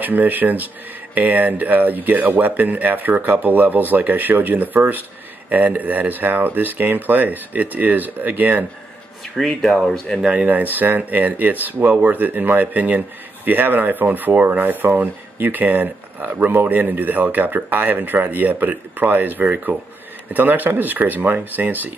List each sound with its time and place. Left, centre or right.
0.0 s speech: right
9.4 s speech: centre
10.4 s speech: right